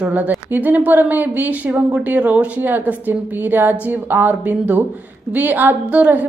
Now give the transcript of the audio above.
ഇതിനു പുറമെ V Sivankutty, Roshy Augustine, P Rajeev, R Bindu, V.